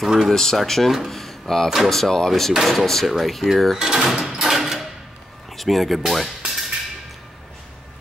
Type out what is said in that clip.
Through this section. Fuel cell obviously will still sit right here. He's being a good boy.